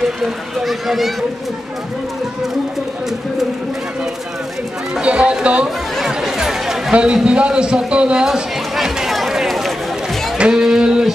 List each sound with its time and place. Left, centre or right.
0.2 s speech: centre
5.0 s run: centre
5.9 s a man's voice: centre
8.7 s run: centre
10.3 s music: centre